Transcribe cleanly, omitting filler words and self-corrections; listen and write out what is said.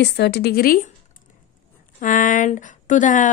Is 30 degree, and to the